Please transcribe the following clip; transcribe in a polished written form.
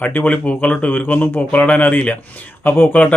അടിപൊളി പൂക്കളിട്ട്. ഇവർക്കൊന്നും പൂക്കളിടാൻ അറിയില്ല. ആ പൂക്കളിട്ട്.